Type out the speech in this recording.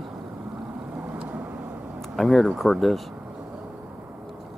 I'm here to record this.